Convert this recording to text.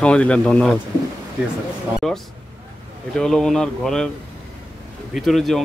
সময় দিলেন, ধন্যবাদ। ঠিক আছে। এটা হলো ওনার ঘরের ভিতরে যে।